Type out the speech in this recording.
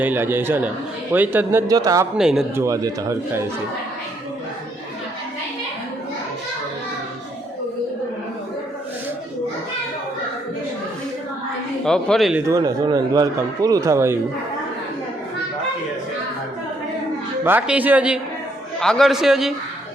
જઈલા જાય છે ને, કોઈ તો જ નથી જોતા, આપને નથી જોવા દેતા હરખાય છે. હવે ફરી લીધું ને સોના દ્વારકામાં પૂરું થવા આવ્યું. બાકી છે હજી, આગળ છે હજી.